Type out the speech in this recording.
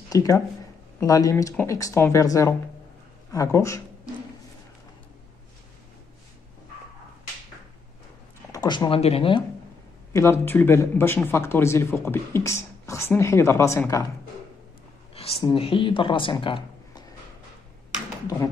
Égal la limite quand x tend vers 0 à gauche. Donc شنو غندير هنايا؟ الا ردتو البال باش ن factoriser الفوق ب x خصني نحيد ال racine carrée، خصني نحيد ال racine carrée. Donc.